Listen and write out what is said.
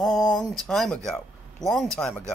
Long time ago. Long time ago.